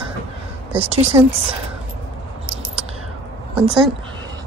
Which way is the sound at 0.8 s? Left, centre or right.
Centre.